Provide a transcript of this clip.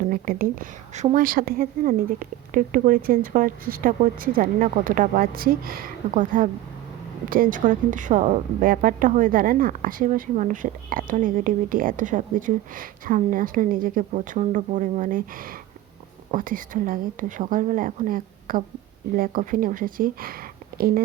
একটা দিন। সময়ের সাথে সাথে না নিজেকে একটু একটু করে চেঞ্জ করার চেষ্টা করছি, জানি না কতটা পারছি। কথা চেঞ্জ করা কিন্তু ব্যাপারটা হয়ে দাঁড়ায় না, আশেপাশে মানুষের এত নেগেটিভিটি, এত সব কিছু সামনে আসলে নিজেকে প্রচণ্ড পরিমাণে অতিষ্ঠ লাগে। তো সকালবেলা এখন এক cup black coffee নিয়ে বসেছি।